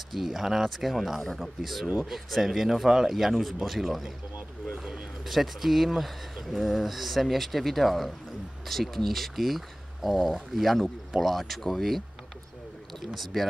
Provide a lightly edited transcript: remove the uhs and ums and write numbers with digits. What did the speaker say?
Hanáckého národopisu jsem věnoval Janu Zbořilovi. Předtím jsem ještě vydal tři knížky o Janu Poláčkovi, sběrateli.